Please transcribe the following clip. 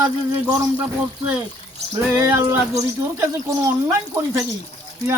যে গরমটা পড়ছে, বলে এ আল্লাহ, যদি তোর কাছে কোনো অন্যায় করে থাকি তুই।